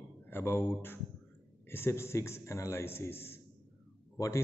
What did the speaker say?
About SF6 analysis. What is